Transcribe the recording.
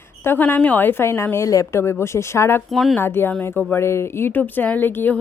তখন আমি ওয়াইফাই নামে ল্যাপটপে বসে সারাক্ষণ নাদিয়া মেকওভারের ইউটিউব চ্যানেলে গিয়ে।